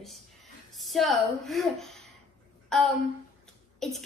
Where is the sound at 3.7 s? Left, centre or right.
Centre.